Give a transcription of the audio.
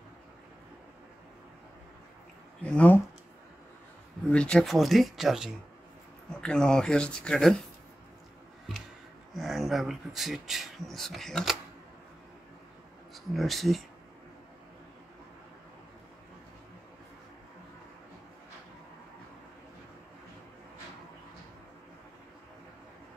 Okay, now we will check for the charging. Okay, now here's the cradle and I will fix it this way here. So let's see.